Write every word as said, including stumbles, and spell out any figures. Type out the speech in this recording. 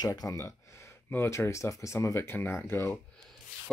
Check on the military stuff because some of it cannot go.